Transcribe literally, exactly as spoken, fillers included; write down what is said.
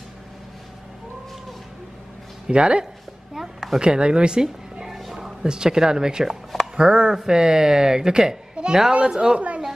You got it? Yeah. Okay, like, let me see. Let's check it out to make sure. Perfect. Okay, now let's open.